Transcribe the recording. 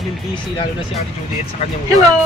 Busy, lalo na si Ate Juliet sa kanyang work. Hello!